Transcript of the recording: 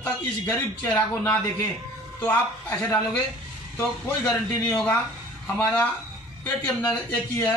तक इस गरीब चेहरा को ना देखें तो आप पैसे डालोगे तो कोई गारंटी नहीं होगा। हमारा पेटीएम एक ही है।